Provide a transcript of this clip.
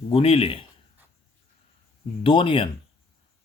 गुणिले दोन एन.